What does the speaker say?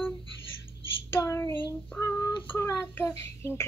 Starring Paul Karaka and